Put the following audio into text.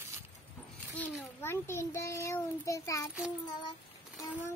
నేను వంట ఇంట్లోనే ఉంటే సాకింగ్.